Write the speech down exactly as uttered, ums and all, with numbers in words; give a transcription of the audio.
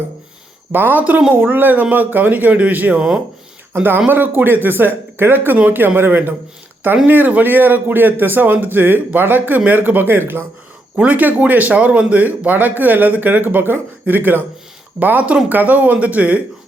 Bathroom உள்ளே நம்ம கவனிக்க வேண்டிய விஷயம், அந்த அமரக்கூடிய திசை கிழக்கு நோக்கி அமர வேண்டும். தண்ணீர் வெளியேறக்கூடிய திசை வந்துட்டு வடக்கு மேற்கு பக்கம் இருக்கலாம். குளிக்கக்கூடிய ஷவர் வந்து வடக்கு அல்லது கிழக்கு பக்கம் இருக்கலாம். பாத்ரூம் கதவு வந்துட்டு.